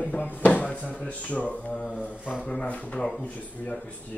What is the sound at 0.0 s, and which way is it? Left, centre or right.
Speech, left.